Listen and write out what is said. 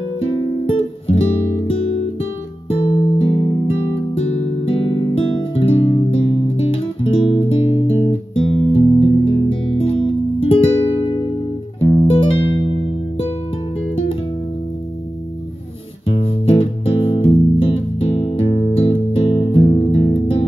(no speech)